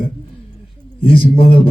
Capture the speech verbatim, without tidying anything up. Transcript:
ಈ ಸಿನಿಮಾದಲ್ಲಿ.